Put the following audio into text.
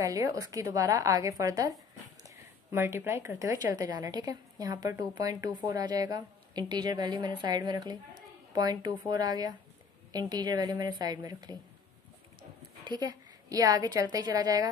Value है उसकी दोबारा आगे फर्दर मल्टीप्लाई करते हुए चलते जाना, ठीक है। यहाँ पर 2.24 आ जाएगा, इंटीजर वैल्यू मैंने साइड में रख ली, 0.24 आ गया, इंटीजर वैल्यू मैंने साइड में रख ली, ठीक है। ये आगे चलते ही चला जाएगा।